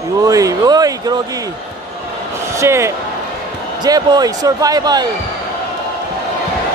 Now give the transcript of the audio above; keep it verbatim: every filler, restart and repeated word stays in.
Uy, uy, Grogi. She. J-Boy, survival.